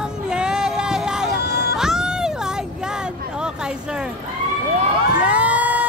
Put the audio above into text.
Yeah. Ay, my God. Okay, sir. Yeah!